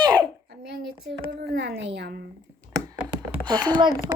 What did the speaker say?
한 명이 트롤을 하네요. 저 슬라임.